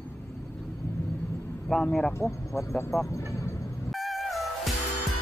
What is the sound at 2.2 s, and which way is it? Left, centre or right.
Speech, left.